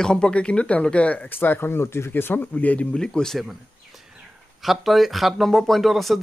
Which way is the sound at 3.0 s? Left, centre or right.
Centre.